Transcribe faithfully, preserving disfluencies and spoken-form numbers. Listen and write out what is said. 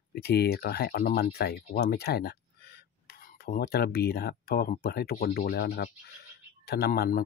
วิธีก็ให้เอาน้ำมันใส่ผมว่าไม่ใช่นะ ผมว่าจระบีนะครับเพราะว่าผมเปิดให้ทุกคนดูแล้วนะครับ ถ้าน้ำมันมัน